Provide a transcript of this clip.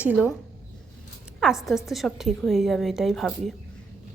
ছিল। আস্তে আস্তে সব ঠিক হয়ে যাবে এটাই ভাবি।